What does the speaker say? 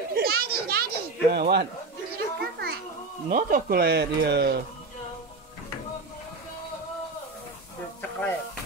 Daddy, Daddy. Nah, what? No chocolate dia. Coklat.